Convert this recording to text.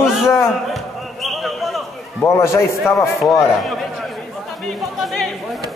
Bola já estava fora.